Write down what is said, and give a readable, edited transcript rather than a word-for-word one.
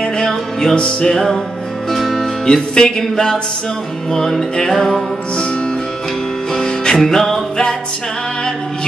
Can't help yourself. You're thinking about someone else. And all that time.